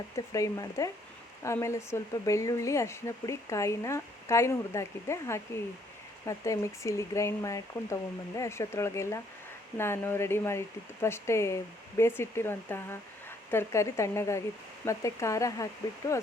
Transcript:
ಮತ್ತೆ ಫ್ರೈ ಮಾಡಿದೆ. ಆಮೇಲೆ ಸ್ವಲ್ಪ ಬೆಳ್ಳುಳ್ಳಿ, ಅರಿಶಿನ ಪುಡಿ, ಕಾಯಿನೂ ಹುರಿದಾಕಿದ್ದೆ. ಹಾಕಿ ಮತ್ತು ಮಿಕ್ಸಿಲಿ ಗ್ರೈಂಡ್ ಮಾಡ್ಕೊಂಡು ತೊಗೊಂಬಂದೆ. ಅಷ್ಟೊತ್ತರೊಳಗೆಲ್ಲ ನಾನು ರೆಡಿ ಮಾಡಿಟ್ಟಿದ್ದು ಫಸ್ಟೇ ಬೇಯಿಸಿಟ್ಟಿರುವಂತಹ ತರಕಾರಿ ತಣ್ಣಗಾಗಿತ್ತು. ಮತ್ತು ಖಾರ ಹಾಕಿಬಿಟ್ಟು.